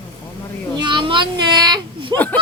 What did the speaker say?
Oh, Mario. Yaman eh.